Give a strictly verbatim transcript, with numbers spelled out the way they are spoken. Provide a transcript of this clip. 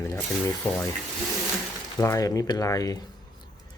นะครับเป็นมีฟอยล์ ลายแบบนี้เป็นลาย